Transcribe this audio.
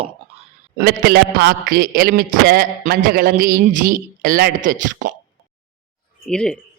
வெத்தலை, பாக்கு, எலுமிச்சை, மஞ்சக்கிழங்கு, இஞ்சி எல்லாம் எடுத்து வச்சுருக்கோம். இரு.